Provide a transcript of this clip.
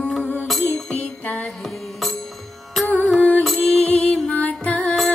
ही पिता है, तू ही माता।